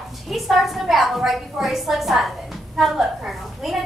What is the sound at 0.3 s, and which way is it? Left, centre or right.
A woman's voice, centre.